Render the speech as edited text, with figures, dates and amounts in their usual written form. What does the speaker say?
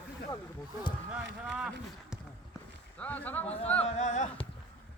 괜찮아, 괜찮아. 자, 잘하고 있어. 야, 야.